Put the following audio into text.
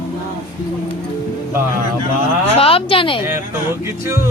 বাবা সব জানে। এত কিছু।